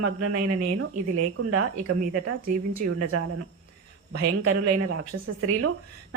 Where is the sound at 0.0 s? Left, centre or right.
Right.